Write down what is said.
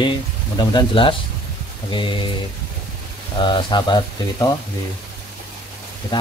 Mudah-mudahan jelas bagi sahabat Dewito. Jadi kita